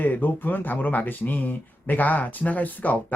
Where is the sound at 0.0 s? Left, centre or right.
Left.